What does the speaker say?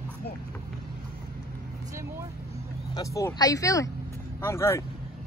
More. 10 more? That's 4. How you feeling? I'm great.